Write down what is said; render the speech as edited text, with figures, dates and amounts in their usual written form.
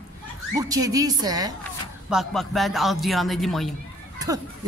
Bu kedi ise bak bak ben de Adriana Lima'yım. Tüh.